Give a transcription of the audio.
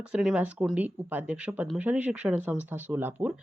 श्रीनिवास कोंडी, उपाध्यक्ष, पद्मशाली शिक्षण संस्था सोलापूर.